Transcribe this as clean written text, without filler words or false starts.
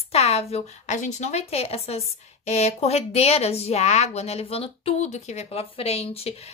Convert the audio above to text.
Estável, a gente não vai ter essas corredeiras de água, né, levando tudo que vem pela frente.